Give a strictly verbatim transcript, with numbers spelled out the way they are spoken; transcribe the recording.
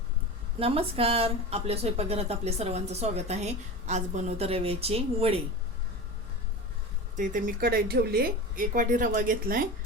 नमस्कार, आपल्या स्वयंपाकघरात आपले सर्वांचं स्वागत आहे. आज बनवतो रव्याची वडे. ते इथे मी कढई ठेवली, एक वाटी रवा घेतलाय.